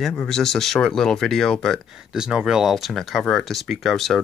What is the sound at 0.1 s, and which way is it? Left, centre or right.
Speech, centre.